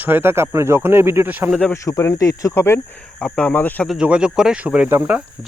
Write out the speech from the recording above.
হয়ে থাকে, আপনি যখন এই ভিডিওটার সামনে যাবে সুপারি নিতে ইচ্ছুক হবেন, আপনার আমাদের সাথে যোগাযোগ করে সুপারির দামটা।